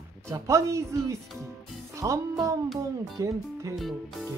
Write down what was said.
ジャパニーズウイスキー3万本限定の。